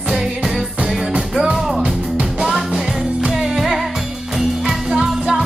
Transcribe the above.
Saying is saying you know. One thing.